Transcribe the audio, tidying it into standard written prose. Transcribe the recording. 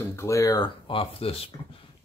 Some glare off this.